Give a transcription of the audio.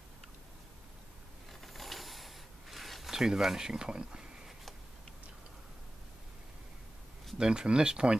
to the vanishing point. Then from this point